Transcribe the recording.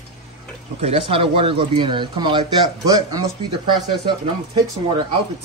Okay, that's how the water going to be in there. It come out like that, but I'm going to speed the process up and I'm going to take some water out the